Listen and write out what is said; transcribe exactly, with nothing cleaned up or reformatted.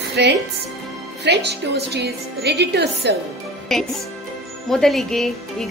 Friends, French toast is ready to serve. Friends, ಮೊದಲಿಗೆ ಈಗ.